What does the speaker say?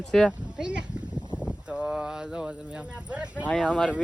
છે. તો જો તમે આમ અહીંયા અમારે.